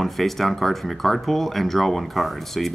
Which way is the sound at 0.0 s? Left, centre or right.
Centre.